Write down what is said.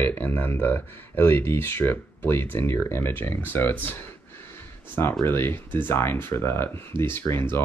And then the LED strip bleeds into your imaging. So it's not really designed for that, these screens are.